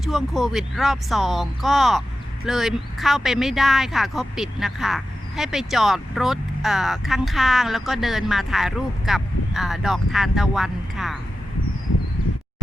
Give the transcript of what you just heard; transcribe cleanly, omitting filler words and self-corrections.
ช่วงโควิดรอบสองก็เลยเข้าไปไม่ได้ค่ะเขาปิดนะคะ ให้ไปจอดรถ ข้างๆ แล้วก็เดินมาถ่ายรูปกับดอกทานตะวันค่ะ